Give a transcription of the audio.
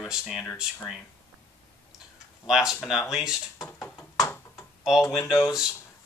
A standard screen. Last but not least, all windows.